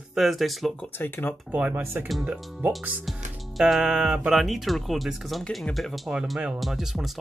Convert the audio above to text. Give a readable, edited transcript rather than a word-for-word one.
Thursday slot got taken up by my second box, but I need to record this because I'm getting a bit of a pile of mail and I just want to start.